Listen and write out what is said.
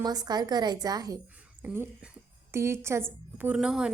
नमस्कार करायचा आहे आणि ती इच्छा पूर्ण होण्या.